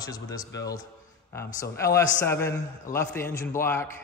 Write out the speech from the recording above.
With this build. So an LS7, left the engine block.